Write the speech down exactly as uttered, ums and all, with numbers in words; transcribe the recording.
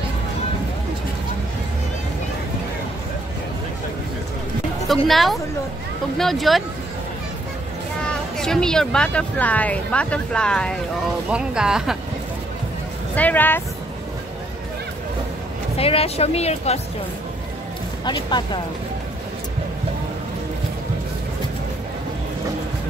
Tugnaw? Tugnaw, Jod? Yeah, okay. Show me your butterfly. Butterfly. Oh, bongga. Cyrus. Cyrus, show me your costume. Harry Potter.